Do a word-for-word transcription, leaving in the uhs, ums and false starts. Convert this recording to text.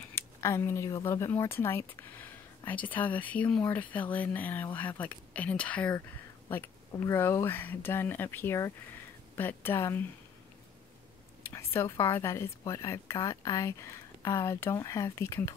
I'm gonna do a little bit more tonight. I just have a few more to fill in, and I will have like an entire like row done up here. But um, so far that is what I've got. I uh, don't have the complete